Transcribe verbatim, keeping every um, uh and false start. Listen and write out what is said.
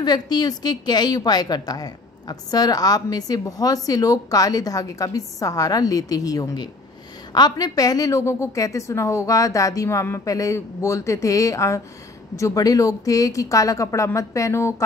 व्यक्ति उसके कई उपाय करता है। अक्सर आप में से बहुत से लोग काले धागे का भी सहारा लेते ही होंगे। आपने पहले लोगों को कहते सुना होगा, दादी मामा पहले बोलते थे, जो बड़े लोग थे, कि काला कपड़ा मत पहनो।